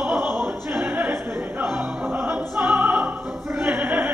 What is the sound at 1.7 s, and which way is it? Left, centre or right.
Music, centre.